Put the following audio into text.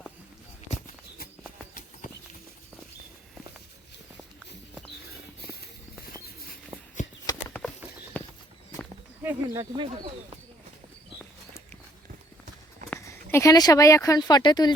এখানে সবাই এখন ফটো তুল।